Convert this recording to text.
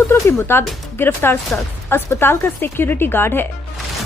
सूत्रों के मुताबिक गिरफ्तार शख्स अस्पताल का सिक्योरिटी गार्ड है।